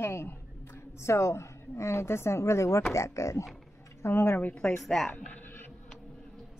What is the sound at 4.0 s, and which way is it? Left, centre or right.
Speech, left.